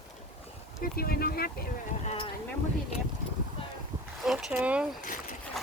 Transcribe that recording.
Matthew, I don't have memory left. Okay.